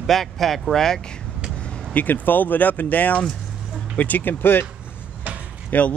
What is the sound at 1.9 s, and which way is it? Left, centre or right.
Speech, left.